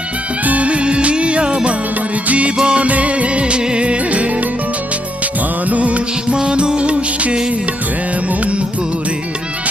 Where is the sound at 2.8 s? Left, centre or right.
Right.